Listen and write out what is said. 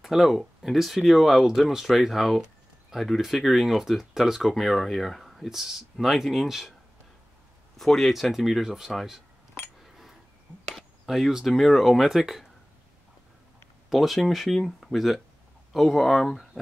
Hello, in this video I will demonstrate how I do the figuring of the telescope mirror here. It's 19 inch, 48 centimeters of size. I use the Mirror-O-Matic polishing machine with the overarm.